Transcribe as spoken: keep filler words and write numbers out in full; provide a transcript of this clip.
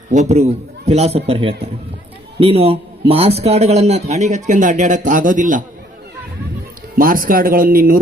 ಒಬ್ಬರು ಫಿಲಾಸಫರ್ ಹೇಳ್ತಾರೆ, ನೀನು ಮಾರ್ಕ್ಸ್ ಕಾರ್ಡ್ಗಳನ್ನು ಹಣಿಗೆ ಹಚ್ಕೊಂಡು ಅಡ್ಡಾಡಕ್ಕೆ ಆಗೋದಿಲ್ಲ. ಮಾರ್ಕ್ಸ್ ಕಾರ್ಡ್ಗಳನ್ನು ನೀನು.